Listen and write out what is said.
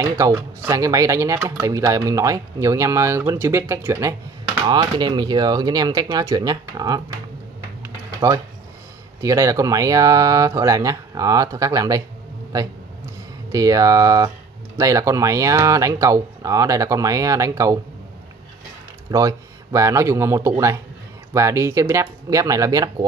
Đánh cầu sang cái máy đánh nhấn ép nhé, tại vì là mình nói nhiều anh em vẫn chưa biết cách chuyển đấy. Đó, cho nên mình hướng dẫn em cách chuyển nhé. Đó. Rồi thì ở đây là con máy thợ làm nhá. Đó, thợ khác làm đây. Đây thì đây là con máy đánh cầu. Đó, đây là con máy đánh cầu. Rồi, và nó dùng một tụ này và đi cái biến áp này là biến áp của.